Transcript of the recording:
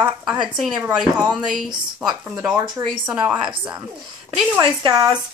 I had seen everybody hauling these, like from the Dollar Tree, so now I have some. But anyways, guys,